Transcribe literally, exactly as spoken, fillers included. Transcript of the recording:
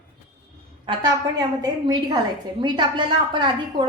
आता आपण यामध्ये मीठ घालायचं आहे. मीठ आपल्याला आपण आधी कोळ.